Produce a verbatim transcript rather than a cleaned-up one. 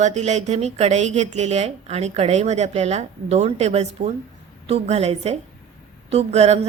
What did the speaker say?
सुरुवातीला इथे मी कढई घेतलेली आहे आणि कढईमध्ये आपल्याला दोन टेबलस्पून तूप घालायचं आहे. तूप गरम.